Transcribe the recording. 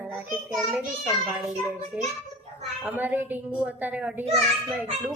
આખી ફેમિલી સંભાળી લે છે. અમારે ઢીંગુ અત્યારે 2.5 વર્ષમાં એટલું.